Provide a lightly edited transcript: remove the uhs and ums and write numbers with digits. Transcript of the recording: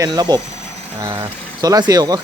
เป็นระบบ โซลาร์เซลล์ก็